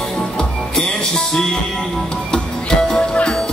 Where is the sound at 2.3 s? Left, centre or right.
Centre.